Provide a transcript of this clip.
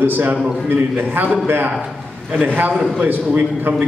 This Admiral community to have it back and to have it a place where we can come together.